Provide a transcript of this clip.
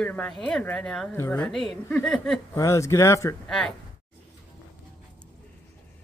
My hand right now is what I need. All right, let's get after it. All right.